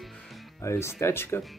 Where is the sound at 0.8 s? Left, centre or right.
Left.